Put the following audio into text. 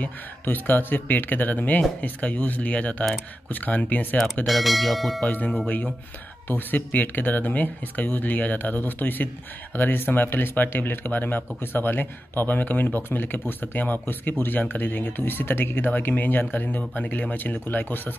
तो इसका सिर्फ पेट के दर्द में इसका यूज़ लिया जाता है। कुछ खान पीन से आपके दर्द हो गया, फूड पॉइजनिंग हो गई हो, तो सिर्फ पेट के दर्द में इसका यूज़ लिया जाता है। तो दोस्तों इसी अगर इस मेफ्टल स्पार टेबलेट के बारे में आपका कोई सवाल है तो आप हमें कमेंट बॉक्स में लिख के पूछ सकते हैं, हम आपको इसकी पूरी जानकारी देंगे। तो इसी तरीके की दवा की मेन जानकारी पाने के लिए हमारे चैनल को लाइक और सब्सक्राइब।